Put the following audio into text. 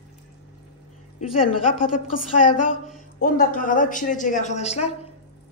Üzerini kapatıp kısık ayarda 10 dakika kadar pişirecek arkadaşlar.